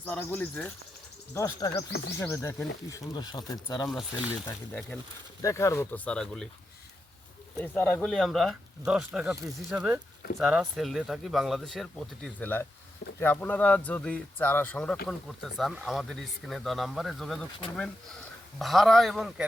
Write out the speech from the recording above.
চারাগুলি যে 10 টাকা পিস হিসাবে দেখেন কি সুন্দর সতেজ চারা আমরা সেল দিয়ে থাকি। দেখেন দেখার মতো চারাগুলি। এই চারাগুলি আমরা 10 টাকা পিস হিসাবে চারা সেল দিয়ে থাকি বাংলাদেশের প্রতিটি জেলায়। তো আপনারা যদি চারা সংরক্ষণ করতে চান আমাদের স্ক্রিনে দেওয়া নাম্বারে যোগাযোগ করবেন। ভাড়া এবং